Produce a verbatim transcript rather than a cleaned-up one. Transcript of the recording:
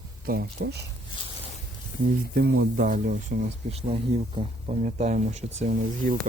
Також. Йдемо далі. Ось у нас пішла гілка. Пам'ятаємо, що це у нас гілка.